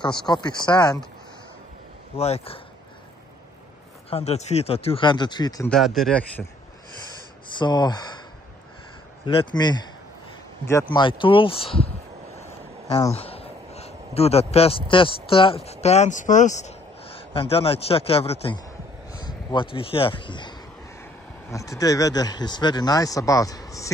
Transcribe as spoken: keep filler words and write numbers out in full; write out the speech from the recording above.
Microscopic sand, like hundred feet or two hundred feet in that direction. So let me get my tools and do the test, test pans first, and then I check everything what we have here. And today weather is very nice, about